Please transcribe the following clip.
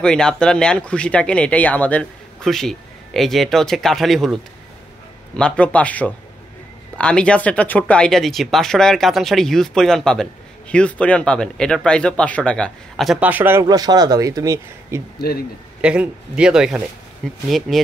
করি না, আপনারা নেন, খুশি থাকেন, এটাই আমাদের খুশি। এই যে এটা হচ্ছে কাঠালি হলুদ, মাত্র 500। আমি জাস্ট একটা ছোট্ট আইডিয়া দিচ্ছি, 500 টাকার কাতান শাড়ি হিউজ পরিমাণ পাবেন, হিউজ পরিমাণ পাবেন। এটার প্রাইসও 500 টাকা। আচ্ছা 500 টাকারগুলো সরা দাও, এই তুমি এখানে দিয়ে দাও, এখানে নিয়ে।